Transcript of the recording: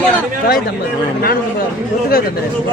950. 450 ஒத்துக்காக தந்துடுறேன்.